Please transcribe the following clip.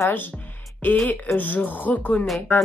Et je reconnais un